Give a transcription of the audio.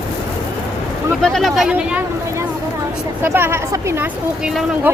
Iba talaga yung sa Pinas, okay lang ng.